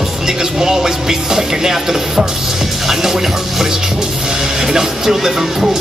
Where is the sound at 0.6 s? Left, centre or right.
Centre.